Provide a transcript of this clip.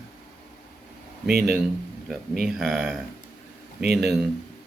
มี1ครับมี5มี1